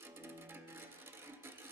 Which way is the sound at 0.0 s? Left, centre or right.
Right.